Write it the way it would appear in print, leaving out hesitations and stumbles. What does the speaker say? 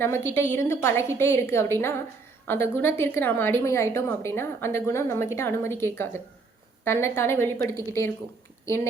நம்மக்கிட்ட இருந்து பழகிட்டே இருக்குது அப்படின்னா, அந்த குணத்திற்கு நாம் அடிமையாயிட்டோம் அப்படின்னா அந்த குணம் நம்மக்கிட்ட அனுமதி கேட்காது, தன்னைத்தானே வெளிப்படுத்திக்கிட்டே இருக்கும். என்னை.